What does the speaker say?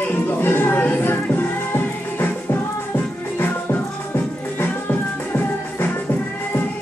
Love is reign.